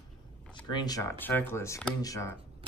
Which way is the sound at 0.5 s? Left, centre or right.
Centre.